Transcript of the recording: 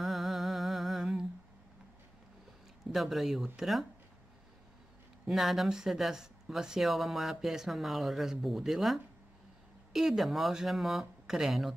Dobro jutro. Nadam se da vas je ova moja pjesma malo razbudila i da možemo krenuti.